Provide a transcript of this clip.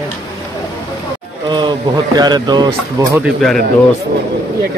ओ, बहुत प्यारे दोस्त, बहुत ही प्यारे दोस्त।